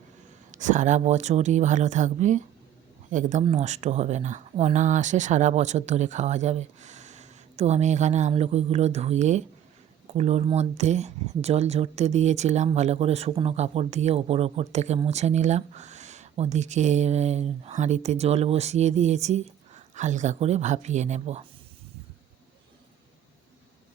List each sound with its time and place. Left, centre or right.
0.5 s speech: right